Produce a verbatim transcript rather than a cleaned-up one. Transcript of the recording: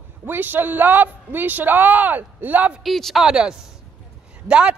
We should love, we should all love each others. That